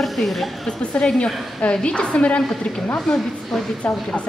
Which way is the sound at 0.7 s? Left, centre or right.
Left.